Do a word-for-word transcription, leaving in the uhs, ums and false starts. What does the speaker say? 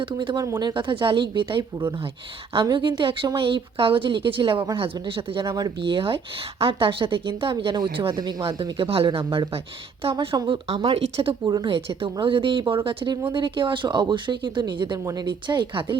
তুমি তোমার মনের কথা যা লিখবে তাই পূরণ হয়। আমিও কিন্তু একসময় এই কাগজে লিখেছিলাম আমার হাজব্যান্ডের সাথে যেন আমার বিয়ে হয়, আর তার সাথে কিন্তু আমি যেন উচ্চ মাধ্যমিক মাধ্যমিকে ভালো নাম্বার পাই। তো আমার সম্ভব, আমার ইচ্ছা তো পূরণ হয়েছে। তোমরাও যদি এই বড় কাছারির মন্দিরে কেউ আসো, অবশ্যই কিন্তু নিজেদের মনের ইচ্ছা এই খাতে।